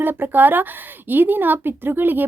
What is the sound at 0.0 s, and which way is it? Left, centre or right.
Speech, right.